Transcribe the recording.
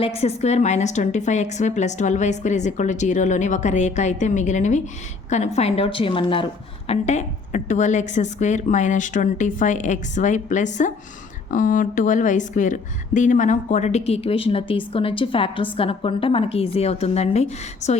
X square minus 25xy plus 12y square is equal to 0లోని ఒక రేఖ అయితే మిగిలినవి find out చేయమన్నారు. అంటే 12x square minus 25xy plus 12y square. దీన్ని మనం క్వాడ్రాటిక్ ఈక్వేషన్లో తీసుకొని వచ్చి ఫ్యాక్టర్స్ కనుక్కుంటే మనకి ఈజీ అవుతుందండి. సో.